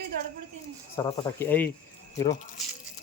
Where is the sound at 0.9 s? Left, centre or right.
Centre.